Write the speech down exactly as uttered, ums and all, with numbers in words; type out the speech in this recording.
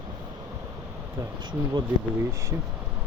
Так, шум води ближче.